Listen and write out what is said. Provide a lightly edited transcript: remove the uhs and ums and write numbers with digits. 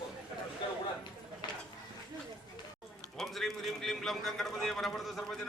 ఓం శ్రీం హ్రీం క్లీం క్లం గం గణపతే వరవరద సర్వజన.